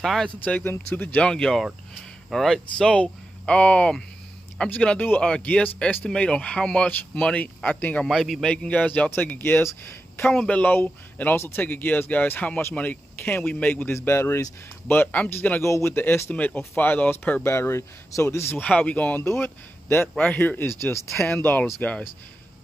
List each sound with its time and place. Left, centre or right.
0.0 s a man's voice: centre
0.5 s speech: left
1.2 s speech: centre
8.0 s a man's voice: centre
8.6 s speech: left
10.3 s speech: centre
10.6 s speech: left
13.2 s speech: left
13.5 s speech: left
13.9 s speech: left
14.9 s speech: left
15.6 s speech: left
18.5 s speech: left
19.2 s speech: left